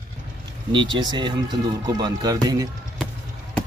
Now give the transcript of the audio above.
नीचे से हम तंदूर को बंद कर देंगे।